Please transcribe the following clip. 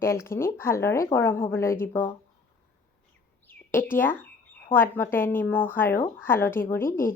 তেলখিনি ভালদৰে গৰম হ'বলৈ দিব। এতিয়া সোৱাদমতে নিমখ আৰু হালধি গুড়ি দি।